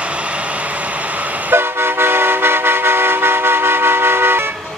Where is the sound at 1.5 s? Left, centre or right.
Right.